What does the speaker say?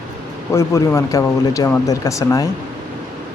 ওই পরিমাণ ক্যাপাবিলিটি আমাদের কাছে নাই।